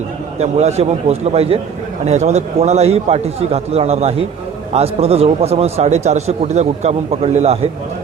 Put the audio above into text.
त्या मुळाशी आपण पोहोचलं पाहिजे आणि ह्याच्यामध्ये कोणालाही पाठीशी घातलं जाणार नाही. आजपर्यंत जवळपास आपण 450 कोटीचा गुटखा आपण पकडलेला आहे.